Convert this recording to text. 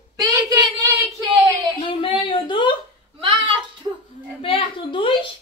Piquenique! No meio do mato. Perto dos